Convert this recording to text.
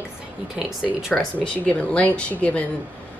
You can't see, trust me. She giving length, she giving